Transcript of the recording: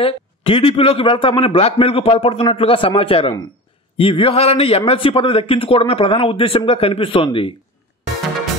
టీడీపీలోకి వెళ్తామని బ్లాక్మెయిల్కు పాల్పడుతున్నట్లుగా సమాచారం. ఈ వ్యూహాలన్నీ ఎమ్మెల్సీ పదవి దక్కించుకోవడమే ప్రధాన ఉద్దేశంగా కనిపిస్తోంది.